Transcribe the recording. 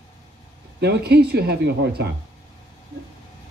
Now, in case you're having a hard time.